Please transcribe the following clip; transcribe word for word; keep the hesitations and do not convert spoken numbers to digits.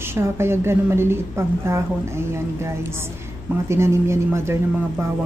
Siya, kaya gano'n maliliit pang dahon. Ayan guys, mga tinanim yan ni mother ng mga bawang.